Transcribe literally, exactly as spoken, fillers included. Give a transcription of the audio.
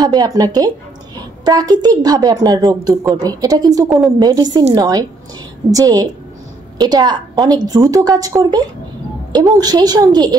ভাবে আপনাকে প্রাকৃতিকভাবে আপনার রোগ দূর করবে। এটা কিন্তু কোনো মেডিসিন নয় যে এটা অনেক দ্রুত কাজ করবে এবং সেই সঙ্গে।